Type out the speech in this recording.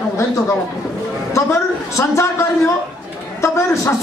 हुँदैन, त्यो गलत हो। तपाईँहरू सञ्चारकर्मी हो, तपाईँहरू।